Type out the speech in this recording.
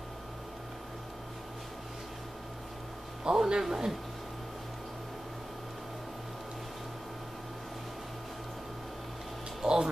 Oh, never mind. Oh.